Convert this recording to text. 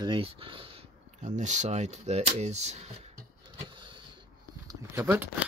Underneath, on this side there is a cupboard.